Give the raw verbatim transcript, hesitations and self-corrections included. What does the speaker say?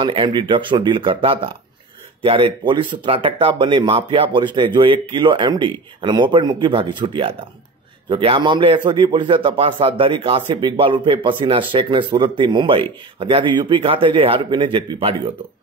MD ડ્રગ્સનું deal કરતા હતા, ત્યારે પોલીસ ત્રાટકતા બંને માફિયા પોલીસને જો એક કિલો એમડી અને મોપેડ મૂકી ભાગી છૂટ્યા હતા. જોકે આ મામલે એસઓજી પોલીસે તપાસ હાથ ધરી કાસિફ ઇકબાલ ઉર્ફે પસીના શેખને સુરતથી મુંબઈ અને ત્યાંથી યુપી ખાતે જઈ આરોપીને ઝડપી પાડ્યો હતો.